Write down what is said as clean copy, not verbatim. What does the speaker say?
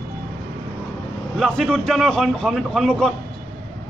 লাচিত উদ্যানৰ সন্মুখত।